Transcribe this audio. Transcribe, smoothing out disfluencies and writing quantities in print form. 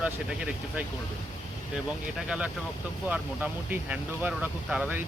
সেটাকে রেকটিফাই করবে। তো এবং এটা গেল একটা বক্তব্য। আর মোটামুটি হ্যান্ডওভার ওরা খুব তাড়াতাড়ি।